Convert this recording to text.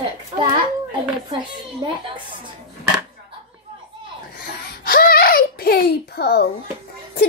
Click that and then press next. Hi people!